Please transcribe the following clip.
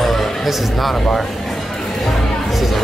This is not a bar. This is a